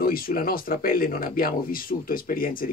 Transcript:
Noi sulla nostra pelle non abbiamo vissuto esperienze di